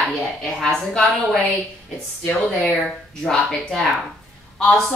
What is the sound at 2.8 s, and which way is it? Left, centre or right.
A woman's voice, centre.